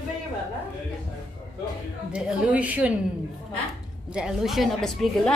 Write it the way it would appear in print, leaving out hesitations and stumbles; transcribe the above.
The illusion. The illusion of the Spiegelland.